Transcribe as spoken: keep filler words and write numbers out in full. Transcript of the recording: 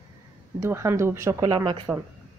دو حندوب شوكولا ماكسون.